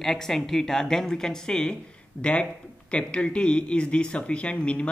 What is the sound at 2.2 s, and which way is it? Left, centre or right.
Speech, left.